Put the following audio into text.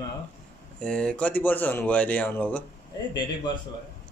हो। ए, कति वर्ष हुनुभयो अहिले यहाँ आउनुभएको? ए, धेरै वर्ष भयो।